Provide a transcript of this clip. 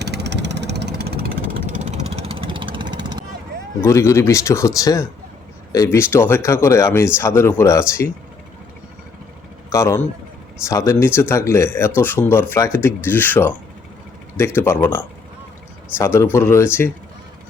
গুড়ি গুড়ি বৃষ্টি হচ্ছে। এই বৃষ্টি অপেক্ষা করে আমি ছাদের উপরে আছি, কারণ ছাদের নিচে থাকলে এত সুন্দর প্রাকৃতিক দৃশ্য দেখতে পারবো না। ছাদের উপরে রয়েছি।